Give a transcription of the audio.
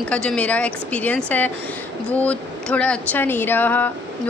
का जो मेरा एक्सपीरियंस है वो थोड़ा अच्छा नहीं रहा।